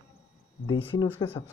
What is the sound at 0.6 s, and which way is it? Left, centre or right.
Speech, left.